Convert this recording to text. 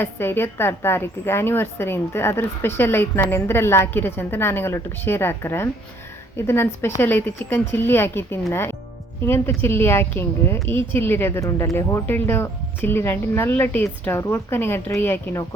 26 ತಾರೀಕಿಗೆ ಆ್ಯನಿವರ್ಸರಿ ಅಂತ. ಅದ್ರ ಸ್ಪೆಷಲ್ ಐತೆ. ನಾನು ಎಂದ್ರೆಲ್ಲ ಹಾಕಿರಚಂತ ನಾನು ನಿങ്ങളೊಟ್ಟಿಗೆ ಶೇರ್ ಹಾಕ್ರೆ. ಇದು ನನ್ನ ಸ್ಪೆಷಲ್ ಐತಿ, ಚಿಕನ್ ಚಿಲ್ಲಿ ಹಾಕಿ ತಿನ್ನ. ಹಿಂಗಂತ ಚಿಲ್ಲಿ ಹಾಕಿಂಗ್ ಈ ಚಿಲ್ಲಿ ಎದುರುಂಡಲ್ಲಿ ಹೋಟೆಲ್ದು ಚಿಲ್ಲಿ ರಂಡಿ ನಲ್ಲ ಟೇಸ್ಟ್. ಅವ್ರು ಒಕ್ಕನಿಗೆ ಟ್ರೈ ಹಾಕಿ ನೋಕು.